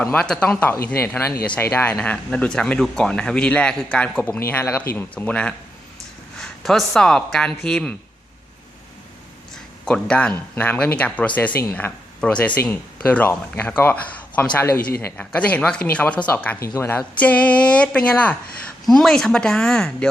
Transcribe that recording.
ว่าจะต้องต่ออินเทอร์เน็ตเท่านั้นถึงจะใช้ได้นะฮะนาดูจะทำให้ดูก่อนนะฮะวิธีแรกคือการกดปุ่มนี้ฮะแล้วก็พิมพ์สมมุตินะฮะ ทดสอบการพิมพ์ กด done นะฮะมันก็มีการ processing นะครับ processing เพื่อรอมันนะครับก็ความช้าเร็วอยู่ที่อินเทอร์เน็ตนะก็จะเห็นว่าจะมีคำว่าทดสอบการพิมพ์ขึ้นมาแล้ว เจ๊ดเป็นไงล่ะ ไม่ธรรมดาเดี๋ยว